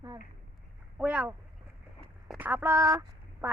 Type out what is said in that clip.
ઓય આવો. આપણા.